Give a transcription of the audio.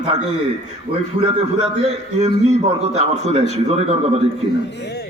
থাকে, ওই ফুরাতে ফুরাতে এমনি বরকতে আবার চলে আসবে। জোরে কর কথা ঠিক কিনা?